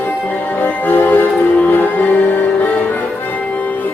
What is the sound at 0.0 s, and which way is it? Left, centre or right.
Music, left.